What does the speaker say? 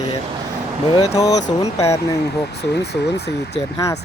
ษ เบอร์โทร 0816004753